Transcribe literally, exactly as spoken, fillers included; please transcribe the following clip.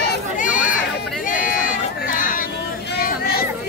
No, esa no prende, esa nomás prende la velita. Esa no.